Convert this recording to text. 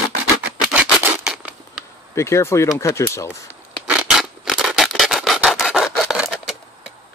Be careful you don't cut yourself.